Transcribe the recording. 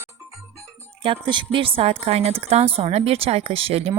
Yaklaşık 1 saat kaynadıktan sonra 1 çay kaşığı limon